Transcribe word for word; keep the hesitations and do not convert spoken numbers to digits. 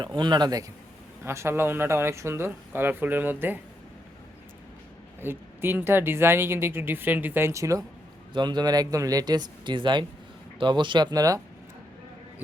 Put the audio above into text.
ওড়নাটা দেখেন, মাশাআল্লাহ, ওড়নাটা অনেক সুন্দর কালারফুলের মধ্যে। এই তিনটা ডিজাইনই কিন্তু একটু ডিফারেন্ট ডিজাইন ছিল, জমজমের একদম লেটেস্ট ডিজাইন। তো অবশ্যই আপনারা।